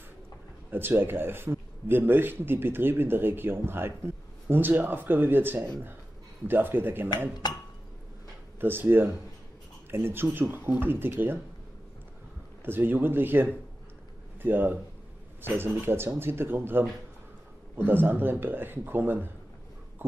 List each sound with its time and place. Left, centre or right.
0.7 s a man's voice: right
7.4 s dishes: left
8.5 s a man's voice: right
12.6 s a man's voice: right
20.0 s a sound: right